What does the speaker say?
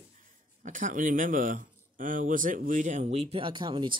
I can't really remember. Was it Read It and Weep It? I can't really tell.